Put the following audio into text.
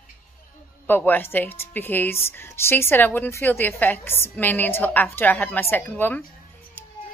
But worth it, because she said I wouldn't feel the effects mainly until after I had my second one.